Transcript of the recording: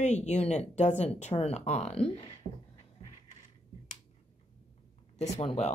Unit doesn't turn on, this one will.